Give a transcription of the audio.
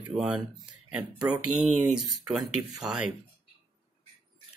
1 and protein is 25.